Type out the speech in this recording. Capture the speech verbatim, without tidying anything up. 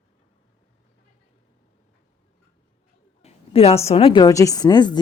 Biraz sonra göreceksiniz.